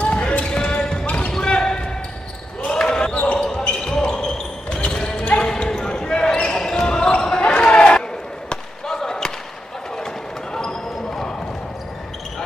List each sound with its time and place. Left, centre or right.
0.0 s basketball bounce: left
1.3 s basketball bounce: centre
3.1 s basketball bounce: left
3.4 s basketball bounce: centre
8.5 s basketball bounce: centre
10.5 s basketball bounce: centre